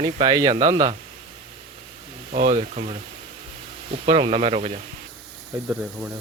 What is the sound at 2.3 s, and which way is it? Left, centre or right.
Speech, right.